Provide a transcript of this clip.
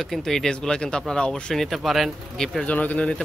কিন্তু এই ড্রেসগুলো কিন্তু আপনারা অবশ্যই নিতে পারেন, গিফটের জন্য কিন্তু নিতে।